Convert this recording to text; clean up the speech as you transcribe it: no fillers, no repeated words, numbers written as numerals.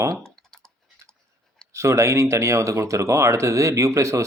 So dining தனியாக வந்து கொடுத்துருக்கோம். அடுத்தது டியூப்ளெக்ஸ் ஹவுஸ்.